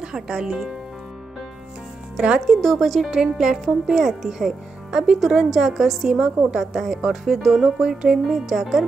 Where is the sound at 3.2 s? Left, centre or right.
Centre.